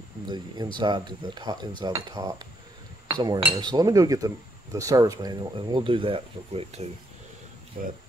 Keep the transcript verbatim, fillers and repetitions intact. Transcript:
the inside to the top, inside the top, somewhere in there. So let me go get the, the service manual, and we'll do that real quick too. But